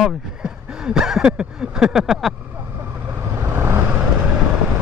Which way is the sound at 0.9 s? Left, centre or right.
Centre.